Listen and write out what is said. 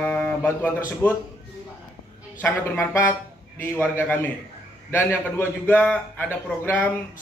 Bantuan tersebut sangat bermanfaat di warga kami. Dan yang kedua juga ada program.